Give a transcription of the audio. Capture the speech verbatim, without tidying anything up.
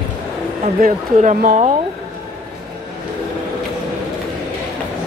Aventura Mall.